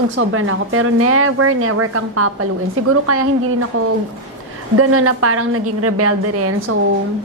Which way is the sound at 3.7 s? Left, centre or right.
Right.